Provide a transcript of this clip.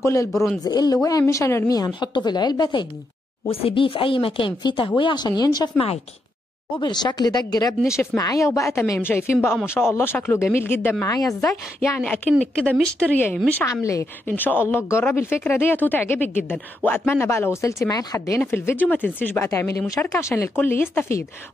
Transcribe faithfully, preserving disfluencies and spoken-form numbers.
كل البرونز اللي وقع مش هنرميه، هنحطه في العلبة تاني، وسيبيه في اي مكان فيه تهوية عشان ينشف معاكي. وبالشكل ده الجراب نشف معايا وبقى تمام. شايفين بقى ما شاء الله شكله جميل جدا معايا إزاي، يعني اكنك كده مشترياه مش عاملاه. ان شاء الله تجربي الفكرة ديت وتعجبك جدا. وأتمنى بقى لو وصلتي معايا لحد هنا في الفيديو ما تنسيش بقى تعملي مشاركة عشان الكل يستفيد.